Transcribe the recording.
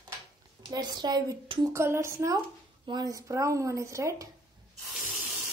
Let's try with two colors now. One is brown, one is red.